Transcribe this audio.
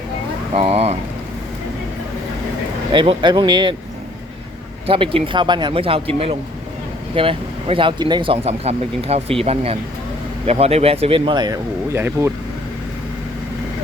อ๋อ ไอ้พวกนี้ ถ้าไปกินข้าวบ้านงานเมื่อเช้ากินไม่ลง ใช่ไหมเมื่อเช้ากินได้สองสามคำไปกินข้าวฟรีบ้านงาน แต่พอได้แวะเซเว่นเมื่อไหร่โอ้โหอย่าให้พูด